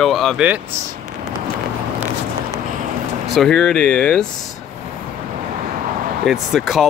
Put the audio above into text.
Of it. So here it is. It's the